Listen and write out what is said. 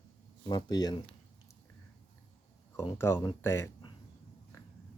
มาเปลี่ยน ของเก่ามันแตก